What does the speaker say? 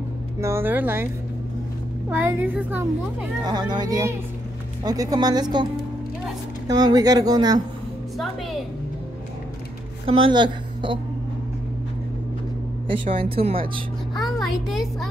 No, they're alive. Why this is not moving? I have no idea. Okay, come on, let's go. Come on, we gotta go now. Stop it. Come on, look. Oh. They're showing too much. I like this.